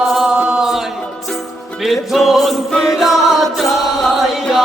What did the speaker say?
পেছন ফিরা চাইয়া।